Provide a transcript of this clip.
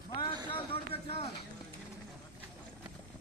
बाया चल, दौड़ के चल।